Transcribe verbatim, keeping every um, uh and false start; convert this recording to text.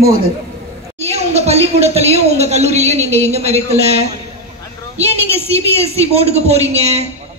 போது ஏன் உங்க பள்ளிக்கூடத்திலயும் உங்க கல்லூரியிலயும் நீங்க எங்குமே வைக்கல? ஏன் நீங்க சிபிஎஸ்இ போர்டுக்கு போறீங்க?